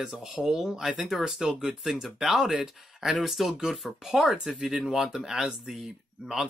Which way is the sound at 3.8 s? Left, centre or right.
Centre.